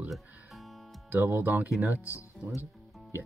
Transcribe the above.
Double donkey nuts. What is it? Yeah,